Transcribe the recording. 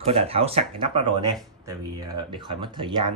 Khôi đã tháo sạch cái nắp ra rồi nè, tại vì để khỏi mất thời gian.